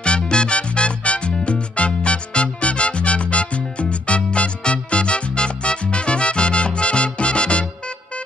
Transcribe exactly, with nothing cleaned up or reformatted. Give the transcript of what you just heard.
(no speech)